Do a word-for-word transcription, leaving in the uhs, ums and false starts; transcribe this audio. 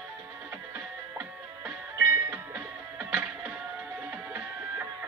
(no speech)